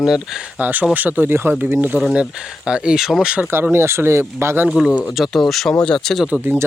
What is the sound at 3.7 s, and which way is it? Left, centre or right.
Speech, right.